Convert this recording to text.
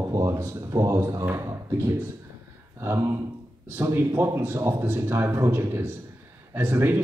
For the kids. So the importance of this entire project is, as a radio